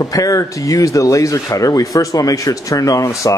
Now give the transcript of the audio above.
Prepare to use the laser cutter, we first want to make sure it's turned on the side.